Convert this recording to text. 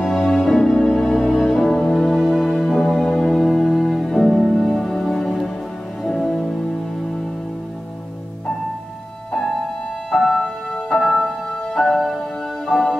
(no speech)